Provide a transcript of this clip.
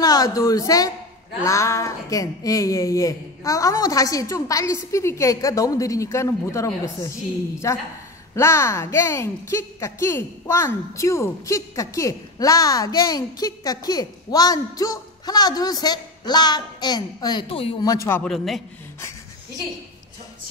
하나, 둘, 셋. Lock and. 예. 아, 한번 다시 좀 빨리 스피드 있게 하니까 너무 느리니까는 못 알아보겠어요. 시작. Lock and kick kick one two kick kick lock and kick kick one two 하나 둘 셋 lock and. 예, 또 이거만 좋아 버렸네. 이게.